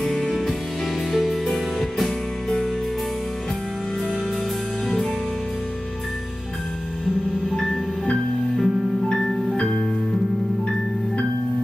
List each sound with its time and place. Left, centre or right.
0.0 s music: centre
4.8 s music: centre
7.5 s music: centre
9.6 s music: left